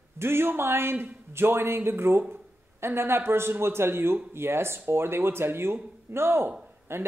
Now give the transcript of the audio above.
Do you mind joining the group? And then that person will tell you yes, or they will tell you no. And